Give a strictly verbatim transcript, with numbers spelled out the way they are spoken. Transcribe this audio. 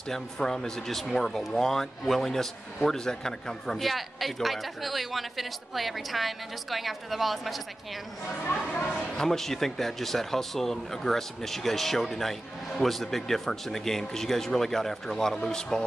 Stem from? Is it just more of a want, willingness? Where does that kind of come from? Yeah, I, I definitely want to finish the play every time and just going after the ball as much as I can. How much do you think that just that hustle and aggressiveness you guys showed tonight was the big difference in the game? Because you guys really got after a lot of loose balls.